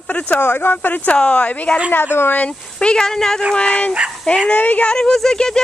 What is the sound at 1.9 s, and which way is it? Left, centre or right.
Speech, left.